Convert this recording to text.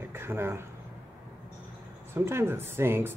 It kind of, sometimes it sinks.